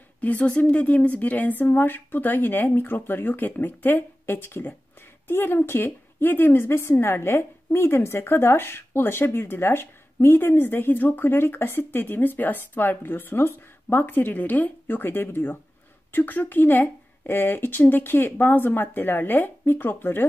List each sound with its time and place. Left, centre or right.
0.2 s a woman's voice: left